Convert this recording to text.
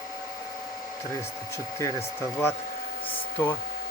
300-400 Вт, 100.